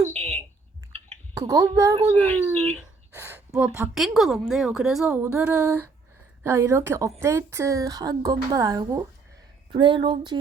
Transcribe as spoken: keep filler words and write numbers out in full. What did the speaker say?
그것 말고는 뭐 바뀐 건 없네요. 그래서 오늘은 그냥 이렇게 업데이트 한 것만 알고 브레인롯.